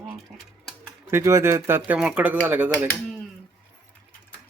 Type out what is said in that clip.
फ्रीजमध्ये त्यामुळे कडक झालं का, झालं का? हम्म.